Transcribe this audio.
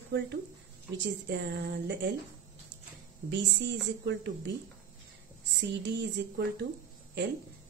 Equal to, which is L, BC is equal to B, CD is equal to L.